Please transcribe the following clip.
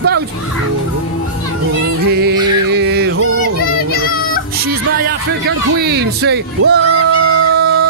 About. Oh, hey, oh. She's my African queen. Say, whoa.